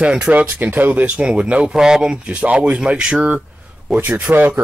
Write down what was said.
Ton trucks can tow this one with no problem. Just always make sure what your truck or